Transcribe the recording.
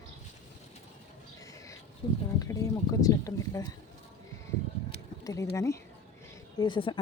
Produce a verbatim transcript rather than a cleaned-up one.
Already మొక్క వచ్చినట్టుంది ఇక్కడ, తెలియదు కానీ వేసేసా.